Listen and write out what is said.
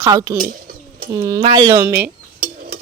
খাও তুমি। ভালো মেয়ে।